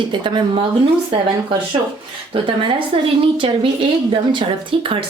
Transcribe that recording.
રીતે તમે મગનું સેવન કરશો તો તમારા શરીરની ચરબી એકદમ ઝડપથી ઘટશે.